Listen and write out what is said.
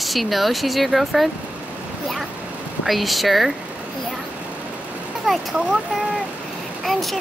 She knows she's your girlfriend? Yeah. Are you sure? Yeah. I told her, and she